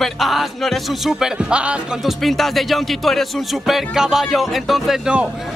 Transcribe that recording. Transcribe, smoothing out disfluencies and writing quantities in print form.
As, no eres un super as, con tus pintas de yonki tú eres un super caballo, entonces no.